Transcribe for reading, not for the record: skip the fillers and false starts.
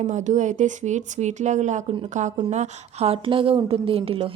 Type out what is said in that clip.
మధు అయితే sweet sweet లాగా కాకుండా హాట్ లాగా ఉంటుంది ఏంటి.